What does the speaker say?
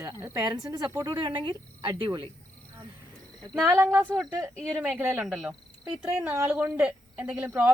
അത് പേരൻസിന്റെ സപ്പോർട്ട് കൂടി ഉണ്ടെങ്കിൽ അടിപൊളി. നാലാം ക്ലാസ് തൊട്ട് ഈ ഒരു മേഖലയിലുണ്ടല്ലോ. അപ്പൊ ഇത്രയും നാൾ കൊണ്ട് എന്തെങ്കിലും